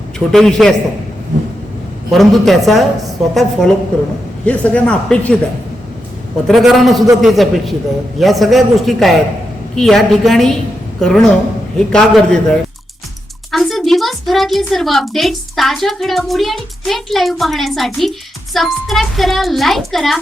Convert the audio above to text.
छोटे विषय असतात, परंतु त्याचा स्वतः फॉलोअप करणं हे सगळ्यांना अपेक्षित आहे. पत्रकारांना सुद्धा तेच अपेक्षित आहे. या सगळ्या गोष्टी काय आहेत की या ठिकाणी करणं हे का गरजेचं आहे. आमचे दिवसभरातले सर्व अपडेट्स, ताज्या घडामोडी आणि थेट लाईव्ह पाहण्यासाठी सबस्क्राईब करा, लाईक करा.